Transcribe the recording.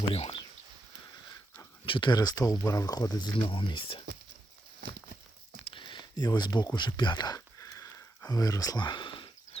Чотири стовбура виходить з одного місця. І ось збоку ще п'ята виросла.